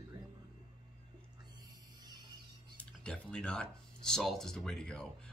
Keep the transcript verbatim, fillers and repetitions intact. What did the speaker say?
Definitely not. Salt is the way to go.